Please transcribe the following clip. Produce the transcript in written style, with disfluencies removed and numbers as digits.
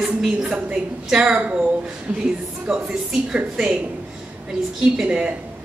This means something terrible. He's got this secret thing and he's keeping it.